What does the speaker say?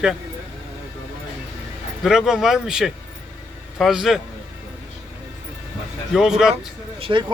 Dragon var mı şey? Fazlı. Yozgat. Şey.